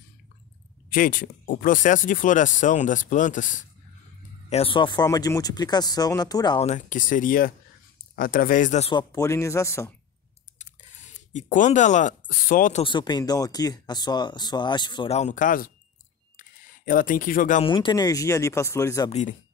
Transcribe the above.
Gente, o processo de floração das plantas é a sua forma de multiplicação natural, né? Que seria através da sua polinização. E quando ela solta o seu pendão aqui, a sua haste floral no caso, ela tem que jogar muita energia ali para as flores abrirem.